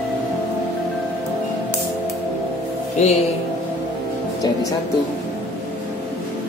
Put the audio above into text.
Oke, jadi satu.